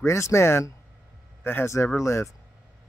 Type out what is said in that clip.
Greatest man that has ever lived.